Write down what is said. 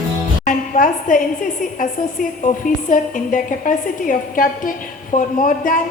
And was the NCC Associate Officer in the capacity of Captain for more than